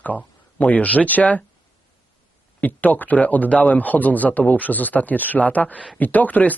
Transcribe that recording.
Moje życie i to, które oddałem, chodząc za Tobą przez ostatnie 3 lata, i to, które jest